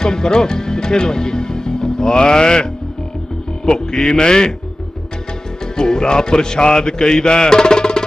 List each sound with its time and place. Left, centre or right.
0.0 s speech: left
3.7 s music: left
5.8 s music: left